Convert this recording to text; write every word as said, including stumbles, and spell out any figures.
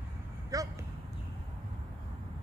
Go.